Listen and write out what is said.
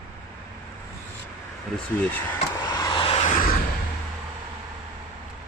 Rysuje się.